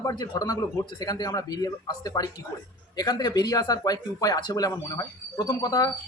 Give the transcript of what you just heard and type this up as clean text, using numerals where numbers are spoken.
যে ঘটনাগুলো ঘটছে সেখান থেকে আমরা বেরিয়ে আসতে পারি কী করে? এখান থেকে বেরিয়ে আসার কয়েকটি উপায় আছে বলে আমার মনে হয়। প্রথম কথা,